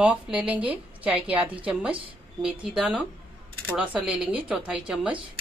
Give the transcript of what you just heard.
सौंफ ले लेंगे चाय की आधी चम्मच, मेथी दाना थोड़ा सा ले लेंगे चौथाई चम्मच।